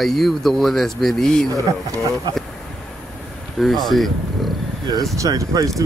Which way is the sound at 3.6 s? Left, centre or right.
Centre.